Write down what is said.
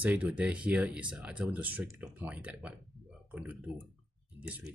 Say today here is I just want to straight to the point that what we are going to do in this video.